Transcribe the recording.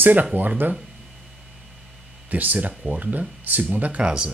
Terceira corda, segunda casa.